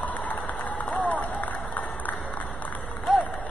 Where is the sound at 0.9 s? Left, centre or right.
Left.